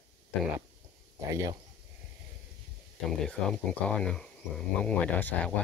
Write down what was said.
Tân Lập chạy vô. Trong địa khóm cũng có nữa, mà móng ngoài đó xa quá.